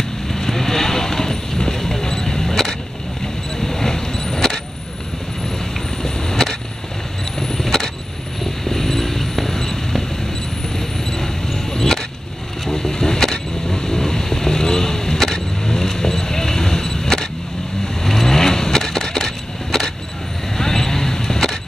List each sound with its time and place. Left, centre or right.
0.3 s vehicle: centre
5.6 s vehicle: centre